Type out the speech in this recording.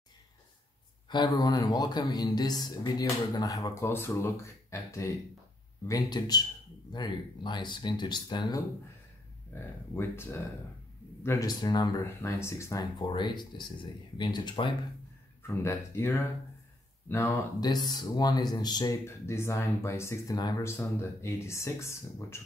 Hi everyone and welcome. In this video we're gonna have a closer look at a vintage, very nice vintage Stanville with register number 96948. This is a vintage pipe from that era. Now this one is in shape designed by Sixten Ivarsson, the 86, which